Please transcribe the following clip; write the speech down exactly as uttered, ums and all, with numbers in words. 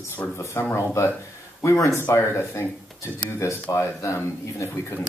It's sort of ephemeral, but we were inspired, I think, to do this by them, even if we couldn't.